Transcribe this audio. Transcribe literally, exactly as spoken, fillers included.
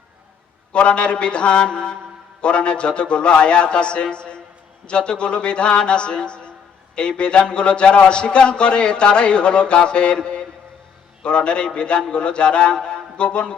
কোরআনের বিধান, কোরআনের যতগুলো আয়াত আছে, যতগুলো বিধান আছে, এই বিধানগুলো যারা অস্বীকার করে তারাই হলো কাফের। কোরআনের এই বিধানগুলো যারা গোপন।